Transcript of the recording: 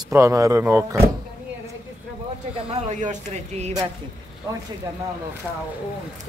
Ispravna je Renaultka. Nije registrovao, hoće ga malo još sređivati. Hoće ga malo kao on.